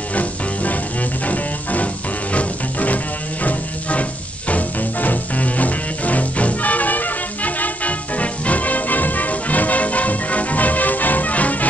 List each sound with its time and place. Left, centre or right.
0.1 s music: left
4.5 s music: left